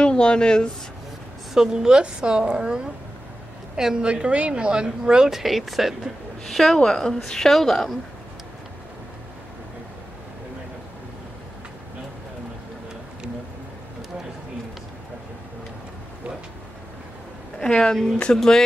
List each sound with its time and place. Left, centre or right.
0.0 s speech: centre
1.5 s a woman's voice: centre
17.6 s a woman's voice: centre